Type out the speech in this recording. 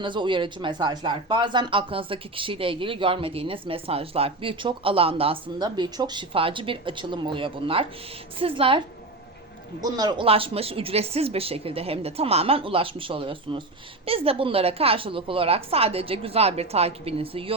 Uyarıcı mesajlar, bazen aklınızdaki kişiyle ilgili görmediğiniz mesajlar, birçok alanda aslında birçok şifacı bir açılım oluyor bunlar. Sizler bunlara ulaşmış ücretsiz bir şekilde hem de tamamen ulaşmış oluyorsunuz. Biz de bunlara karşılık olarak sadece güzel bir takibinizi,